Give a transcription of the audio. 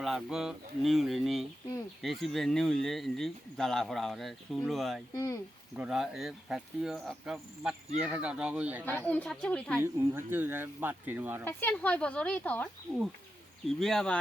Laggo niuleni. Ei sibe niule indi jala pora gore, sulo ai. Goda e pettiyo ekka battiye pedot goi ai. Mane um sacche guri thai. Um sacche guri thai, bhat hei no paro. Ta siyen hoi bojor oye tor? Ibe abar.